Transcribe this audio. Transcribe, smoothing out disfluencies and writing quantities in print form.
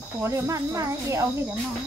Ủa thì mà cái ông thì nó.